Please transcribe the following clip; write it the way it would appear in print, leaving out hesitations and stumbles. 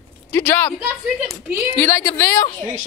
Good job. You got freaking beer. You like the video?